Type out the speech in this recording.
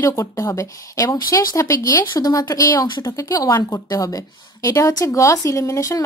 করতে হবে এবং শেষ ধাপে গিয়ে শুধুমাত্র এই অংশটাকে 1 করতে হবে। এটা হচ্ছে গস ইলিমিনেশন।